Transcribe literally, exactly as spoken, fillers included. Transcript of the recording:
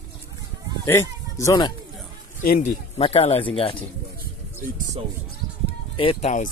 Eh, zona. Indi makala zingati? eight thousand. eight thousand.